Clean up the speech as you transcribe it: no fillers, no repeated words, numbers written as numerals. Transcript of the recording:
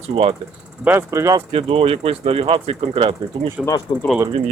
Працювати без прив'язки до якоїсь навігації конкретної, тому що наш контролер, він